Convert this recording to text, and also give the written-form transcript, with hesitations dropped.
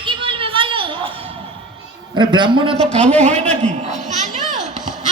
কি বলবে বলো? আরে ব্রাহ্মণ এত কালো হয় নাকি? কালো?